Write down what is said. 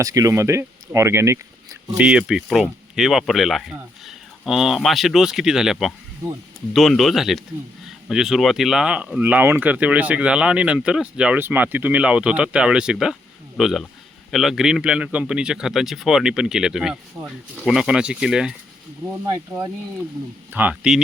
किलोमध्ये organic DAP प्रोम हे वापरलेलं आहे. मग असे डोस किती झाले आपण? दोन. दोन डोस झालेत. म्हणजे सुरुवातीला लावण करते वेळेस एक झाला आणि नंतर ज्यावेळेस माती तुम्ही लावत होता त्यावेळेस एकदा डोस झाला. याला ग्रीन प्लॅनेट कंपनीच्या खतांची फवारणी पण केली आहे तुम्ही? हा, फवारणी केली. कोणाकोणाची केली आहे? ग्रो, नायट्रो आणि ब्लूम. हां, तिन्ही.